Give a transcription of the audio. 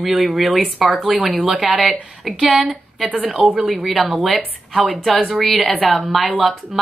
Really, really sparkly when you look at it. Again, that doesn't overly read on the lips. How it does read as a